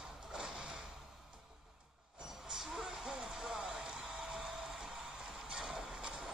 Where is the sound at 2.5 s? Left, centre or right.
Centre.